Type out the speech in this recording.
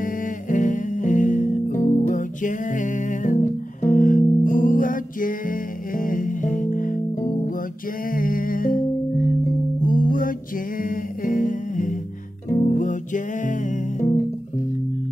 Oh yeah, oh yeah, oh yeah, oh yeah, oh yeah.